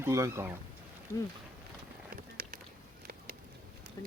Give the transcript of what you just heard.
그러니까. 응.